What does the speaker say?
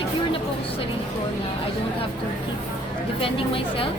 Secure na po ako sa sarili ko na I don't have to keep defending myself.